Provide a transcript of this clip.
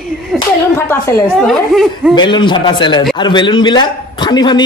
Balloon ফাটা challenge নহয়? Balloon ফাটা চেলেঞ্জ। আৰু বেলুন বিলাক ফানি ফানি।